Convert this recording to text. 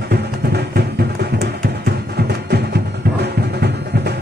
(no speech)